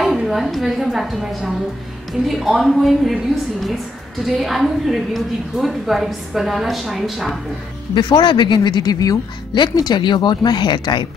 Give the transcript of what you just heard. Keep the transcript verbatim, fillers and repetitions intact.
Hi everyone, welcome back to my channel. In the ongoing review series, today I'm going to review the Good Vibes Banana Shine Shampoo. Before I begin with the review, let me tell you about my hair type.